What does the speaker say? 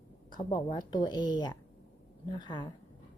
เขาบอกว่าตัว A อะนะคะ